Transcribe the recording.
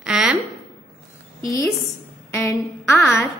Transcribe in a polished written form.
Am, is and are.